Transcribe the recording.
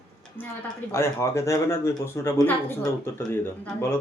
না, তাড়াতাড়ি বল। আরে হাওয়া খেতে হবে না, তুমি প্রশ্নটা বলি, প্রশ্নটার উত্তরটা দিয়ে দাও। বলো।